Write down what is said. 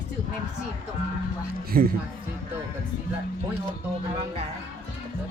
ซื้อแม่มสี่โตว่ะ สี่โตกันสี่ละ โอ้ย หกโตไปวางไหน